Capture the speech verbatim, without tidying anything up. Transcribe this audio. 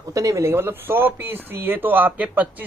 उतने मिलेंगे। मतलब सौ पीस चाहिए तो आपके पच्चीस।